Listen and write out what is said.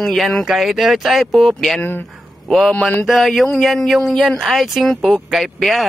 遠，改的再不變，我們的永遠永遠愛情不改變。